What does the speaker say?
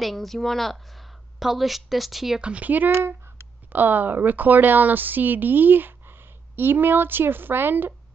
You want to publish this to your computer, record it on a CD, email it to your friend.